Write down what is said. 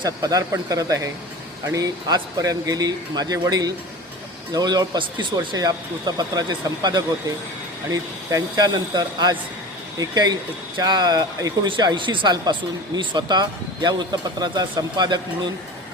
पदार्पण करत आहे आणि आजपर्यंत गेली माझे वडील जवळजवळ 35 वर्ष या वृत्तपत्राचे संपादक होते आणि त्यांच्यानंतर आज 1980 सालपासून मी स्वतः या वृत्तपत्राचा संपादक म्हणून.